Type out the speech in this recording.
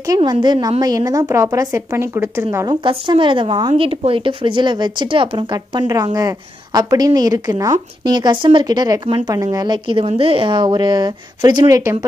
Second வந்து நம்ம என்ன தான் ப்ராப்பராக செட் பண்ணி கொடுத்துருந்தாலும் கஸ்டமர் அதை வாங்கிட்டு போயிட்டு ஃப்ரிட்ஜில் வச்சுட்டு அப்புறம் கட் பண்ணுறாங்க அப்படின்னு இருக்குன்னா நீங்கள் கஸ்டமர் கிட்ட ரெக்கமெண்ட் பண்ணுங்கள். லைக் இது வந்து ஒரு ஃப்ரிட்ஜினுடைய.